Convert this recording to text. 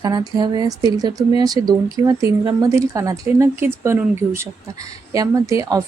कानातले हवे असतील तर तुम्ही असे 2 किंवा 3 ग्राममधील कानातले नक्कीच बनवून घेऊ शकता. यामध्ये.